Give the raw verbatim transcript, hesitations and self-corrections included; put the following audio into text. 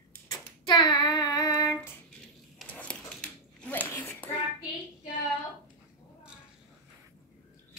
Dirt. Wait. Rocky, go.